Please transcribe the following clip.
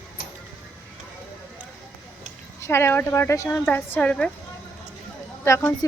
11:30 12টার সময় বাস ছাড়বে। তো এখন।